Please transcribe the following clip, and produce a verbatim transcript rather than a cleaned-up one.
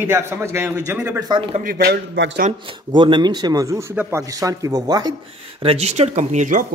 आप समझ गए होंगे। जमी rabbit farming company private Pakistan government से मंजूर शुदा पाकिस्तान की वो वाहिद रजिस्टर्ड कंपनी है जो आपको।